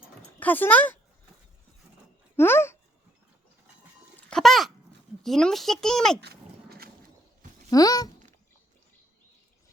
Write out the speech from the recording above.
가수나? 응? 가봐! 이놈의 새끼 응?